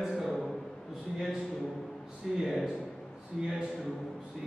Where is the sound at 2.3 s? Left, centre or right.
Centre.